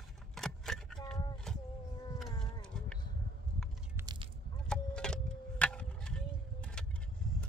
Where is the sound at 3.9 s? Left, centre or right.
Centre.